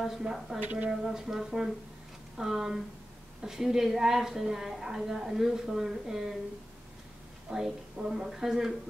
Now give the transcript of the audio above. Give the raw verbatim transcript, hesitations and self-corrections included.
Lost my, like when I lost my phone, um, a few days after that, I got a new phone, and like, well, my cousin.